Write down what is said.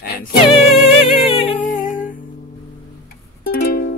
And here.